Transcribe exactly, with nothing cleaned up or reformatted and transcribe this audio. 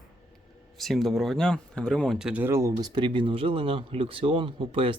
Всім доброго дня! В ремонті джерело безперебійного живлення Luxeon U P S.